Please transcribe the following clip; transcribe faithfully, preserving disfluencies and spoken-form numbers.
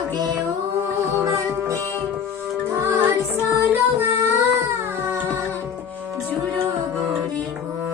Geo bante thar solongan juro guri.